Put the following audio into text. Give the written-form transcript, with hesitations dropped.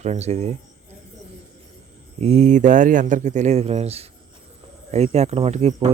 Friends ఇది. ఈ దారి అందరికీ తెలియదు ఫ్రెండ్స్. అయితే అక్కడ మటుకి.